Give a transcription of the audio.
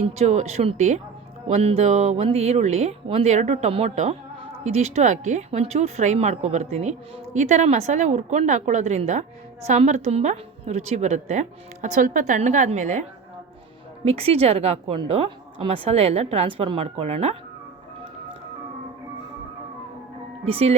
ಇಂಚು ಶುಂಠಿ, ಒಂದು ಈರುಳ್ಳಿ, ಒಂದೆರಡು ಟೊಮೊಟೊ, ಇದಿಷ್ಟು ಹಾಕಿ ಒಂಚೂರು ಫ್ರೈ ಮಾಡ್ಕೊಬರ್ತೀನಿ. ಈ ಥರ ಮಸಾಲೆ ಹುರ್ಕೊಂಡು ಹಾಕ್ಕೊಳ್ಳೋದ್ರಿಂದ ಸಾಂಬಾರು ತುಂಬ ರುಚಿ ಬರುತ್ತೆ. ಅದು ಸ್ವಲ್ಪ ತಣ್ಣಗಾದ್ಮೇಲೆ ಮಿಕ್ಸಿ ಜಾರ್ಗೆ ಹಾಕ್ಕೊಂಡು ಆ ಮಸಾಲೆ ಎಲ್ಲ ಟ್ರಾನ್ಸ್ಫರ್ ಮಾಡ್ಕೊಳ್ಳೋಣ. ಬಿಸಿಲೇ.